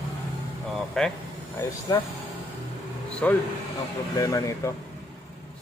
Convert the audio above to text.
Okay, ayos na. Solve ang problema nito.